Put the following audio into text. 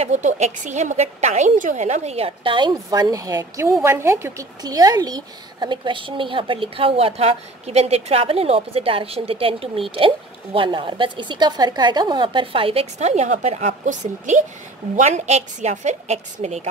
वो तो x ही है, मगर टाइम जो है ना भैया, टाइम 1 है। क्यों 1 है? क्योंकि क्लियरली हमें क्वेश्चन में यहाँ पर लिखा हुआ था कि when they travel in opposite direction they tend to meet in 1 hour। बस इसी का फर्क आएगा, वहां पर 5x था, यहाँ पर आपको सिंपली 1x या फिर x मिलेगा।